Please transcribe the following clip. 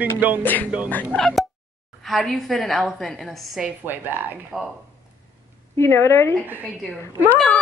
Ding dong, ding dong. How do you fit an elephant in a Safeway bag? Oh. You know it already? I think I do. Mom!